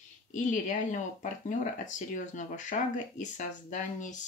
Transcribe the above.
или реального партнера от серьезного шага и создания